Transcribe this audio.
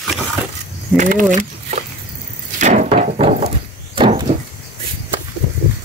Eu, hein?